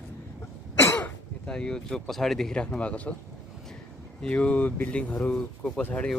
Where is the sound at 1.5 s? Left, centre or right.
Centre.